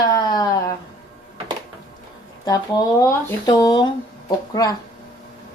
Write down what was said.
Tapos, itong okra.